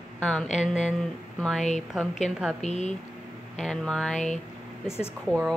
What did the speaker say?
And then my pumpkin puppy and this is Coral.